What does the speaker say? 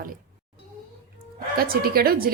ఒక చిటికెడు.